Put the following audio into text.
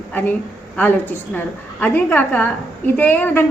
అని ఆలోచిస్తున్నారు. అదేగాక ఇదే విధంగా.